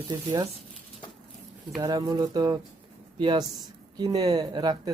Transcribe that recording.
পেঁয়াজ যারা মূলত পেঁয়াজ কিনে রাখতে।